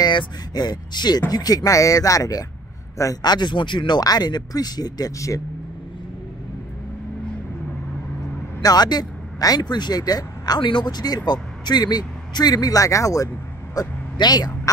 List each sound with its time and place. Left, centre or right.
0.6 s speech: left
1.3 s speech: left
3.2 s speech: left
8.6 s speech: left
13.7 s speech: left